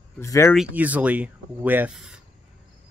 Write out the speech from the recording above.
Very easily with